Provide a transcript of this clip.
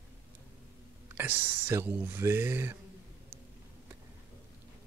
SRV.